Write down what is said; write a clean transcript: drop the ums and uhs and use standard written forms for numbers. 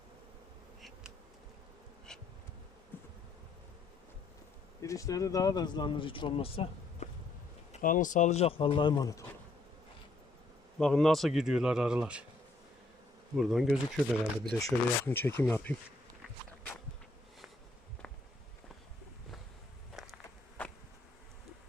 Girişleri daha da hızlanır hiç olmazsa. Kalın sağlıcakla, Allah'a emanet olun. Bakın nasıl gidiyorlar arılar. Buradan gözüküyor herhalde. Bir de şöyle yakın çekim yapayım.